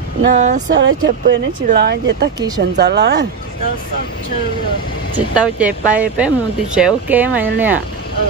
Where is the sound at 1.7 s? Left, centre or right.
Right.